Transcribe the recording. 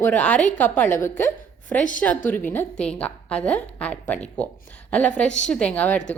ஒரு அரை கப் அளவுக்கு ஃப்ரெஷ்ஷாக துருவின தேங்காய் அதை ஆட் பண்ணிக்குவோம். நல்லா ஃப்ரெஷ்ஷு தேங்காவாக எடுத்துக்கோ.